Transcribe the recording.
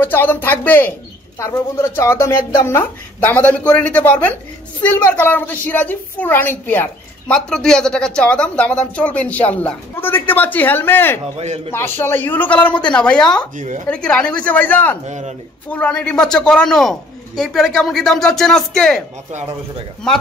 চাওয়া দাম থাকবে। তারপর বন্ধুরা চাওয়া দাম একদম না, দামাদামি করে নিতে পারবেন। সিলভার কালার মধ্যে সিরাজি full running pair, মাত্র 2000 টাকা চাওয়া দাম, দামাদাম চলবে ইনশাআল্লাহ। তো দেখতে পাচ্ছি হেলমেট, মাশাআল্লাহ ইয়েলো কালার মধ্যে না ভাইয়া? এটা কি রানিং হইছে ভাইজান? হ্যাঁ running, full running ডিম বাচ্চা করানো। এই পেয়ারে কেমন কি দাম চাচ্ছেন আজকে? মাত্র 1800 টাকা।